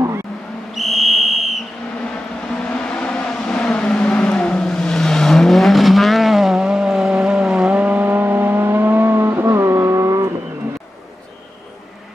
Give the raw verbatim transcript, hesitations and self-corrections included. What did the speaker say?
(no speech)